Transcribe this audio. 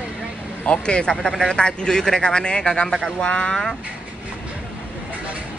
Okey, siapa-siapa dah datang, tunjuk you kedai kat mana eh. Gambar kat luar.